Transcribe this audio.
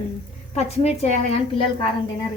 పచ్చిమిర్చి చేయాలి కానీ పిల్లలు కారం తినరు.